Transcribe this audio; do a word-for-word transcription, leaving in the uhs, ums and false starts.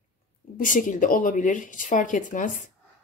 Bu şekilde olabilir. Hiç fark etmez.